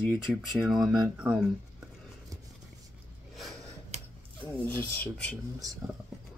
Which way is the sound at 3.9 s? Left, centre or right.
Right.